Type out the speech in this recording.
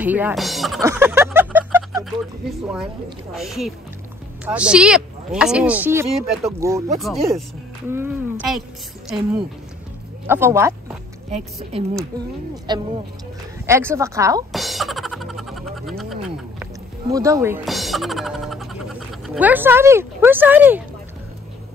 Hiya. The goat, this one. Sheep. Sheep! As in sheep. Sheep, ito goat. What's this? Ex emu. Of a what? Ex emu. Emu. Eggs of a cow? Mu daw eh. Where's Sari? Where's Sari?